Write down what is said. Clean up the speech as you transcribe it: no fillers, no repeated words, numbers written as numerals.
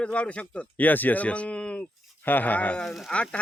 वाढू शकतो. तर मग हा हा हा 8.